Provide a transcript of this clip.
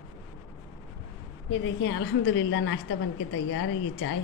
ये देखिए अल्हम्दुलिल्लाह नाश्ता बन के तैयार है। ये चाय।